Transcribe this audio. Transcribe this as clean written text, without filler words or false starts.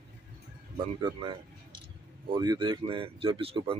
बंद करना है। और ये देख लें, जब इसको बंद।